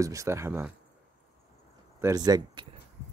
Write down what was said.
مش طير حمام، طير زق.